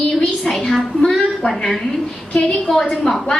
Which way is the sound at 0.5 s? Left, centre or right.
Centre.